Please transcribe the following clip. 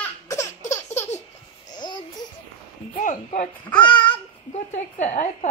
Go, go, go, go take the iPad.